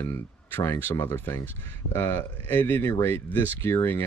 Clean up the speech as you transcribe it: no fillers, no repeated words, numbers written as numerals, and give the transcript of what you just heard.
trying some other things. At any rate, this gearing